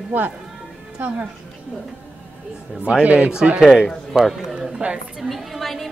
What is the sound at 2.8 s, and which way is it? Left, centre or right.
Speech, right.